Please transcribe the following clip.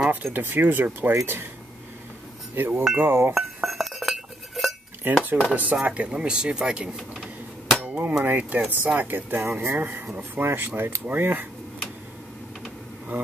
Off the diffuser plate, it will go into the socket. Let me see if I can illuminate that socket down here with a flashlight for you.